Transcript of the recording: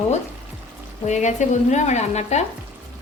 হয়ে গেছে বন্ধুরা আমার রান্নাটা।